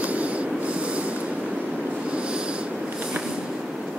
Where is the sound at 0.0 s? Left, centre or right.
Right.